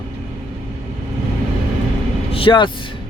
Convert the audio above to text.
Сейчас.